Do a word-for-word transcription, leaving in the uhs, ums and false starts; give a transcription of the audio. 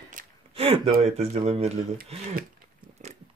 Давай это сделаем медленно.